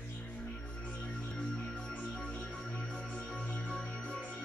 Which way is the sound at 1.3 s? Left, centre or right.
Centre.